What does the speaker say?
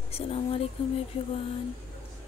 Assalamu alaikum everyone.